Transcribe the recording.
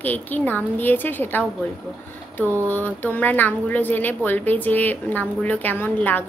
কে কি নাম দিয়েছে সেটাও বলবো। তো তোমরা নামগুলো জেনে বলবে যে নামগুলো কেমন লাগলো।